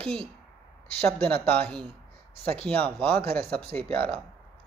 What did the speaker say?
शब्द न ताही, सखियां वाघर सबसे प्यारा।